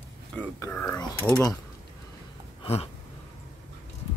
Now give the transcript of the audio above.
Good girl. Hold on. Huh.